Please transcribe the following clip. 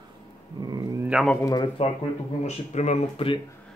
Няма го, нали, това, което го имаше примерно при